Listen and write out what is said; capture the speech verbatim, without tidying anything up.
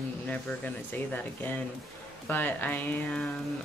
Never gonna say that again. But I am.